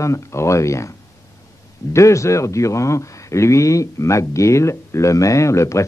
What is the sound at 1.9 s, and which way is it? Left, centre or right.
Speech, left.